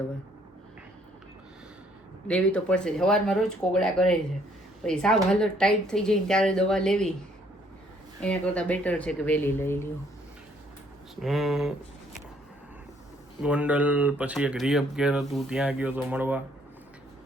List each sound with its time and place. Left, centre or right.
2.2 s speech: centre
8.2 s speech: centre
11.2 s speech: centre
13.4 s speech: centre